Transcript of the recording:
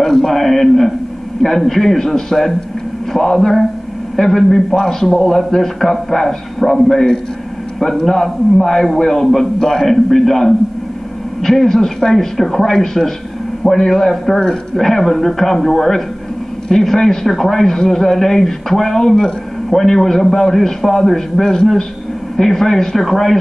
And mine. And Jesus said, Father, if it be possible, let this cup pass from me, but not my will, but thine be done. Jesus faced a crisis when he left earth, heaven to come to earth. He faced a crisis at age 12 when he was about his father's business. He faced a crisis.